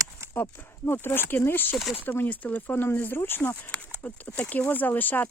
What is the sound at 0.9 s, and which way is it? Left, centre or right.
Speech, left.